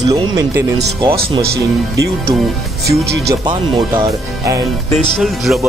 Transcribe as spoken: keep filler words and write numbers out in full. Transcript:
Low maintenance cost machine due to Fuji Japan motor and special rubber.